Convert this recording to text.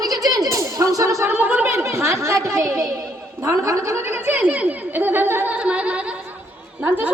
রেখেছেন? সংসারে কর্ম করবেন, ধান কাটবে। ধান কাটার জন্য রেখেছেন? এখানে ধান চাষ হচ্ছে মায়ের? ধান চাষ।